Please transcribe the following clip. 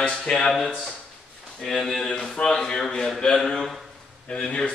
Nice cabinets. And then in the front here we have a bedroom. And then here's